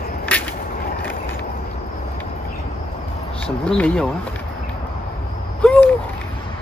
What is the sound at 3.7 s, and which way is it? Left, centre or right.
Speech, centre.